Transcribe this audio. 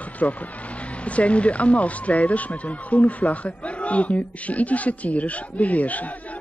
Getrokken. Het zijn nu de Amal-strijders met hun groene vlaggen die het nu Sjiïtische Tyrus beheersen.